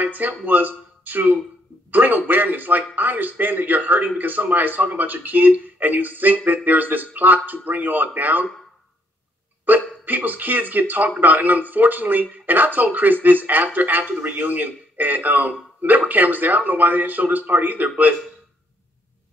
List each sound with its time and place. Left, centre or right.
0.0 s speech: right
9.7 s speech: right